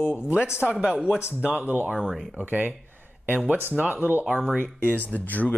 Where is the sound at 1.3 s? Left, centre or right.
Right.